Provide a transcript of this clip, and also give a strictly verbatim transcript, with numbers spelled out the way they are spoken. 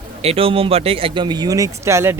এটাও মোমবাটিক, একদম ইউনিক স্টাইলের।